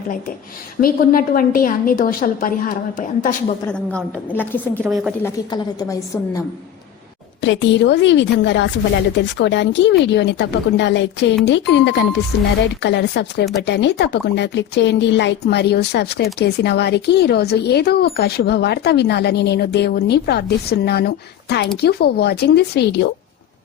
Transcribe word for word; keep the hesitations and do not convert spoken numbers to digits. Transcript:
అయితే మీకున్నటువంటి అన్ని దోషాలు పరిహారం అయిపోయి అంతా శుభప్రదంగా ఉంటుంది. లక్కీ సంఖ్య ఇరవై ఒకటి, లక్కీ కలర్ అయితే మరి సున్నం. ప్రతిరోజు ఈ విధంగా రాశి ఫలాలు తెలుసుకోవడానికి వీడియోని తప్పకుండా లైక్ చేయండి. క్రింద కనిపిస్తున్న red colour subscribe button ని తప్పకుండా క్లిక్ చేయండి. లైక్ మరియు సబ్స్క్రైబ్ చేసిన వారికి ఈ రోజు ఏదో ఒక శుభవార్త వినాలని నేను దేవుణ్ణి ప్రార్థిస్తున్నాను. Thank you for watching this video.